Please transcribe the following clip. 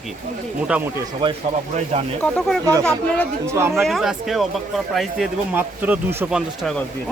মোটামুটি সবাই সব আপুরাই জানে। কত করে গজ আপনারা দিচ্ছেন? কিন্তু আমরা কিন্তু আজকে অবাক করা প্রাইস দিয়ে দেবো, মাত্র 250 টাকা গজ দিয়ে।